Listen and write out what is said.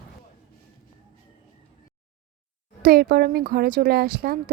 তো এরপর আমি ঘরে চলে আসলাম। তো।